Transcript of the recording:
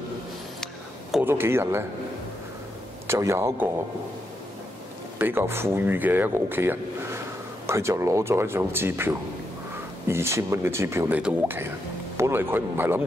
過咗幾日咧，就有一個比較富裕嘅一個屋企人，佢就攞咗一張支票，2000蚊嘅支票嚟到屋企啦。本嚟佢唔係諗。